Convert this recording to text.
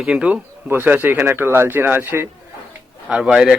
কিন্তু বসে আছে। এখানে একটা লাল চেনা আছে, আর বাইরে।